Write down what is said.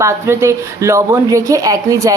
পাত্রতে লবণ রেখে একই জায়গায়।